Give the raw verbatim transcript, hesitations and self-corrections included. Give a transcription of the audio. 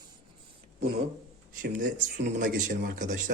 Bunu şimdi sunumuna geçelim arkadaşlar.